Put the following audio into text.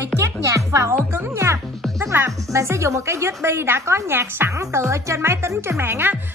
Chép nhạc vào ổ cứng nha. Tức là mình sẽ dùng một cái USB đã có nhạc sẵn từ ở trên máy tính trên mạng á.